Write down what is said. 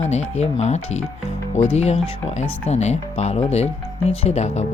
এ মাটি অধিকাংশ স্থানে পাললের নিচে ঢাকা।